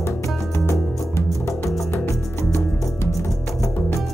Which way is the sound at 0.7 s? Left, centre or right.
Left.